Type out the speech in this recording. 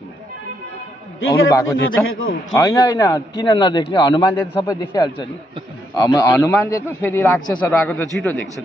आउनु भएको थिएछ। होइन होइन, किन नदेख्ने, हनुमानले त सबै देखिहाल्छ नि। हनुमानले त फेरि राक्षसहरू आएको त छिटो देख्छ।